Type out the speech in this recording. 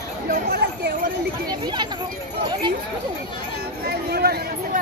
Yow xoolal kee wala liggéey.